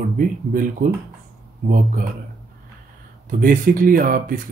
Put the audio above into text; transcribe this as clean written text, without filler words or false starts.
भी बिल्कुल वर्क कर रहा है। तो बेसिकली आप इस